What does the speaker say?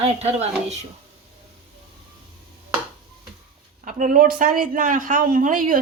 અને ઠરવા દઈશું. આપણો લોટ સારી રીતના હાવ મળી ગયો.